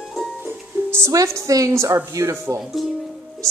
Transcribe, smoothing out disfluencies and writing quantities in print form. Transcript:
Swift things are beautiful.